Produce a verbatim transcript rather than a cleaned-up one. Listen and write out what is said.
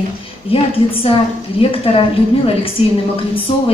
Я от лица ректора Людмилы Алексеевны Мокрецовой.